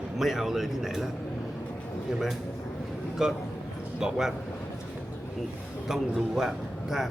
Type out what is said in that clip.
ไม่เอาเลยที่ไหนล่ะ ใช่ไหม ก็ บอกว่า ต้องดูว่าถ้า